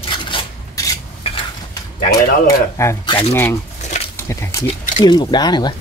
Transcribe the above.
Chặn lại đó luôn ha. À, chặn ngang. Trời, dương cục đá này quá.